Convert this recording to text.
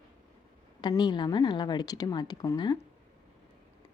தண்ணி இல்லாமல் நல்லா வடிச்சிட்டு மாற்றிக்கோங்க.